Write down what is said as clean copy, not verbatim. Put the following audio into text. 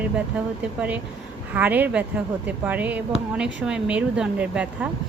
ব্যথা হতে পারে, হাড়ের ব্যথা হতে পারে এবং অনেক সময় মেরুদণ্ডের ব্যথা।